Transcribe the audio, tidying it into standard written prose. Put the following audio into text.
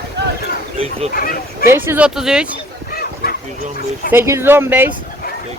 533 533 815 815.